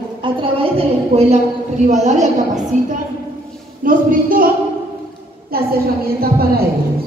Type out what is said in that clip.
A través de la escuela Rivadavia Capacita, nos brindó las herramientas para ellos.